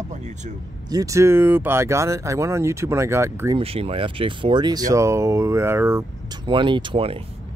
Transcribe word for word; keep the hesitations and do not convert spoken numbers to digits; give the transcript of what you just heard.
Up on YouTube? YouTube, I got it. I went on YouTube when I got Green Machine, my F J forty, yep. So uh, twenty twenty.